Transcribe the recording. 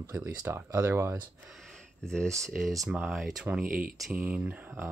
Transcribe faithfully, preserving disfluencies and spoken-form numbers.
Completely stock otherwise. This is my twenty eighteen.